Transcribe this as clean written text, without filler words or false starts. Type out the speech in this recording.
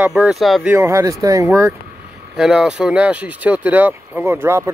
Bird's eye view on how this thing worked. And so now she's tilted up. I'm gonna drop it.